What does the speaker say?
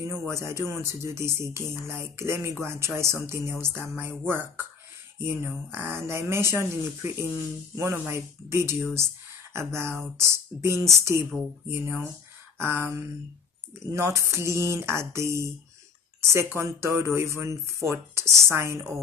You know what, I don't want to do this again. Like, let me go and try something else that might work, you know. And I mentioned in one of my videos about being stable, you know, not fleeing at the second, third, or even fourth sign.